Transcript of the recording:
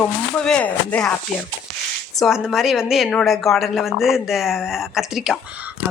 ரொம்பவே வந்து ஹாப்பியாக இருக்கும். ஸோ அந்த மாதிரி வந்து என்னோடய கார்டனில் வந்து இந்த கத்திரிக்காய்.